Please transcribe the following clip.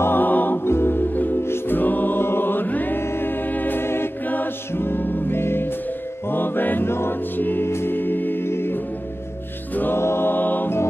Što reka šumi ove noći, što.